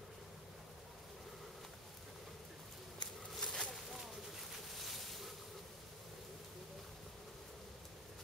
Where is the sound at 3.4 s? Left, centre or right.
Centre.